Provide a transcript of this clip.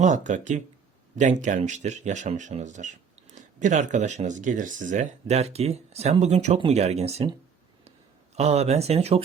Muhakkak ki denk gelmiştir, yaşamışsınızdır. Bir arkadaşınız gelir size der ki sen bugün çok mu gerginsin? Aa, ben seni çok